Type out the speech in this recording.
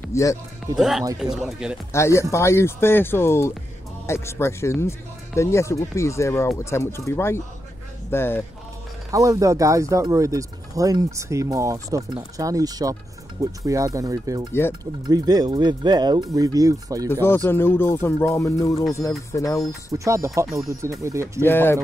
Yep. He didn't like it. Is when I get it. Yep, by his facial expressions, then yes, it would be a 0 out of 10, which would be right there. However though, guys, don't worry, there's plenty more stuff in that Chinese shop, which we are going to review. Yep. Review for you guys. There's loads of noodles and ramen noodles and everything else. We tried the hot noodles, didn't we? The extreme hot